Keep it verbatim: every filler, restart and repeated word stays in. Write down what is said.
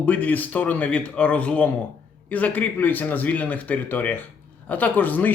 Обидві сторони від розлому і закріплюється на звільнених територіях, а також знищує.